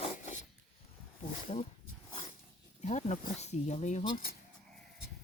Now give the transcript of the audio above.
Попел. Гарно просіяли його.